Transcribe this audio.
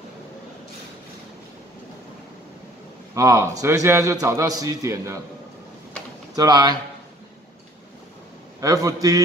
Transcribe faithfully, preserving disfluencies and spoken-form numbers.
啊，所以现在就找到 C 点了。再来，F D。